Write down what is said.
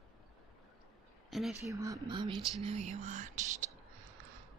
And if you want mommy to know you watched,